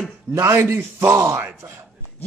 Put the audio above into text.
95.